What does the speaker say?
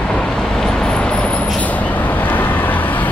(no speech)